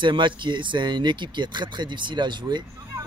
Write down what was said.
C'est une équipe qui est très très difficile à jouer.